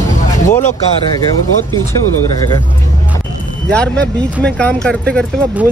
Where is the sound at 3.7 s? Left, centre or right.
Centre.